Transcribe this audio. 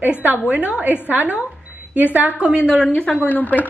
Está bueno, es sano. Y estás comiendo, los niños están comiendo un pez.